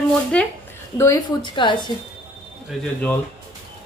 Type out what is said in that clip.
মধ্যে দই ফুচকা আছে। এই যে জল।